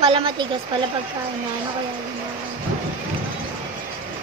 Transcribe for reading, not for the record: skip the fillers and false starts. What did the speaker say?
Pala matigas pala pagka inaano, kaya ginawa.